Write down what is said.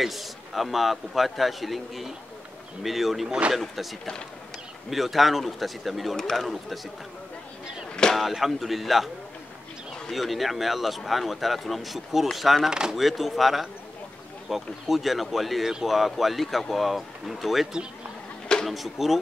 Ama kupata shilingi milioni 1.6, milioni 5.6, milioni 5.6, na alhamdulillah, hiyo ni neema ya Allah subhanahu wa ta'ala. Tunamshukuru sana ndugu yetu Farah kwa kukuja na kualika kwa mto wetu, tunamshukuru.